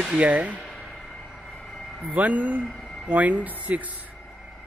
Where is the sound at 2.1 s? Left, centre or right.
Right.